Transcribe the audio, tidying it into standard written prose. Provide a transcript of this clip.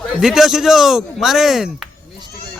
দ্বিতীয় সুযোগ, মারেন।